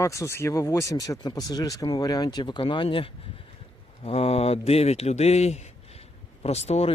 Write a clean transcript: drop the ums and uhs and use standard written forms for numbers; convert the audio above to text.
Maxus EV80 на пасажирському варіанті виконання. 9 людей, просторий.